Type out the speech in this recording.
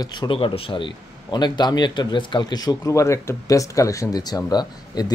ছোটোখাটো শাড়ি, অনেক দামি একটা ড্রেস। কালকে শুক্রবারের একটা বেস্ট কালেকশন দিচ্ছি আমরা। এই।